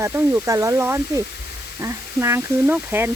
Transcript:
ต้องอยู่กันร้อนๆสิ นางคือนกแผ่น